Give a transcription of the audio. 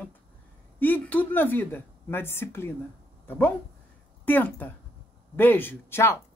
E em tudo na vida, na disciplina, tá bom? Tenta! Beijo, tchau!